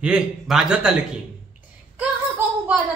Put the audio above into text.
ये बाजता लेकिन। कहाँ कहूँ बाजता?